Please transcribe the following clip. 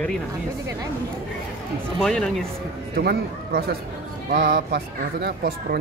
Ferry nangis. Aku juga nangis. Semuanya nangis. Cuman proses pas maksudnya post pro.